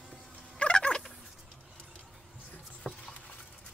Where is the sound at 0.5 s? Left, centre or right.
Centre.